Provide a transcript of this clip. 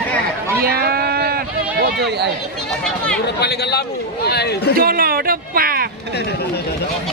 Iya. Bojoi, ai. Udah paling labu. Ai. Jolo, depa.